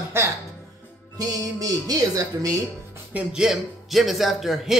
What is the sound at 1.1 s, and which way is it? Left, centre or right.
Music, right.